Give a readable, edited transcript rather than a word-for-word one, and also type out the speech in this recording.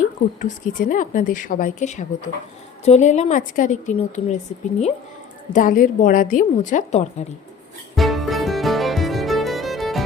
কুট্টুস কিচেনে আপনাদের সবাইকে স্বাগত। চলে এলাম আজকে আর একটি নতুন রেসিপি নিয়ে, ডালের বড়া দিয়ে মোচার তরকারি।